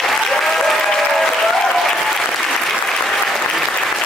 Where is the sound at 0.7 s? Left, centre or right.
Centre.